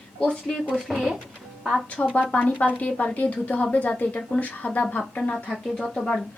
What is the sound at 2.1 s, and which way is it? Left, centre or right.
A woman's voice, left.